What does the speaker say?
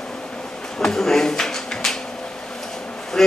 Mulțumesc!